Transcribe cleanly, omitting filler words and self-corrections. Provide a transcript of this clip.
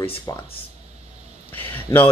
Response. Now,